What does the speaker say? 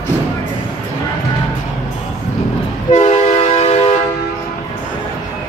(no speech)